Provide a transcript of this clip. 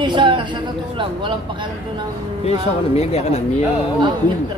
Sa totoo lang, walang pakialam to ng Sa ko na miya, kaya ka na miya.